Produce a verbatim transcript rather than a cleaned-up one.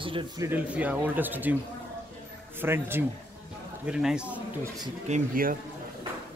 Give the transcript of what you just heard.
Visited Philadelphia oldest gym, Fred Gym. Very nice to see, came here.